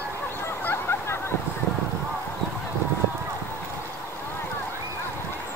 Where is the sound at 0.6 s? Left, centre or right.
Left.